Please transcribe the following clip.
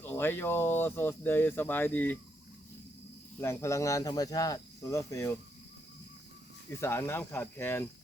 โอไฮโยโซสเดย์สบายดี แหล่งพลังงานธรรมชาติโซลาร์เซลล์ อีสานน้ำขาดแคลน